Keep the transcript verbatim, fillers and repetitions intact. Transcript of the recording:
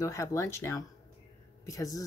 Go have lunch now because this